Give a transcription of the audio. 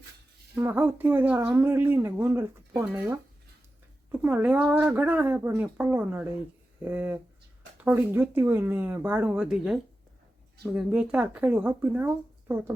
એમાં સૌથી વધારે અમરેલી ને ગોંડલથી ફોન આવ્યા. ટૂંકમાં લેવાવાળા ઘણા છે, પણ એ પલ્લો નડે કે થોડીક જોતી હોય ને ભાડું વધી જાય. બે ચાર ખેડૂત હપીને આવો તો.